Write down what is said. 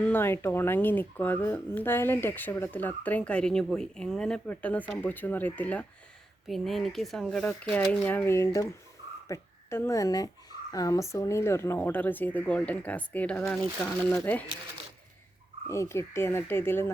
നന്നായിട്ട് ഉണങ്ങി നിൽക്കും. അത് എന്തായാലും രക്ഷപ്പെടത്തില്ല, അത്രയും കരിഞ്ഞു പോയി. എങ്ങനെ പെട്ടെന്ന് സംഭവിച്ചു എന്നറിയത്തില്ല. പിന്നെ എനിക്ക് സങ്കടമൊക്കെ ആയി. ഞാൻ വീണ്ടും പെട്ടെന്ന് തന്നെ ആമസോണിൽ ഒരെണ്ണം ഓർഡർ ചെയ്ത് ഗോൾഡൻ കാസ്കേഡ്, അതാണ് ഈ കാണുന്നത്. ഈ കിട്ടി. എന്നിട്ട് ഇതിൽ.